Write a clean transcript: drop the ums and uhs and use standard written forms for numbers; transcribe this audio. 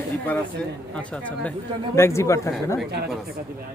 Zipper আছে। আচ্ছা আচ্ছা, ব্যাক জিপার থাকবে না? ব্যাক জিপার আছে।